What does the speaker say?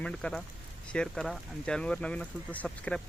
Comment करा, share करा आणि चॅनलवर नवीन असेल तर सबस्क्राईब.